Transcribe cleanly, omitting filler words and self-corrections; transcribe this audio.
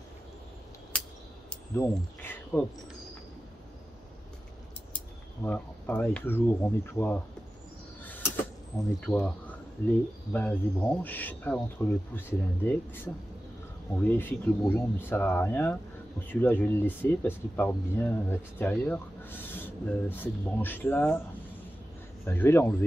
Donc, hop, voilà, pareil, toujours on nettoie les bases des branches entre le pouce et l'index. On vérifie que le bourgeon ne sert à rien. Donc celui-là, je vais le laisser parce qu'il part bien à l'extérieur. Cette branche-là, je vais l'enlever.